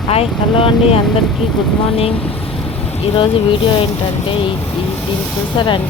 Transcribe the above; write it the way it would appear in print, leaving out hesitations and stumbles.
Hi hello అండి అందరికీ good morning. ఈరోజు వీడియో ఏంటంటే దీన్ని చూసారండి.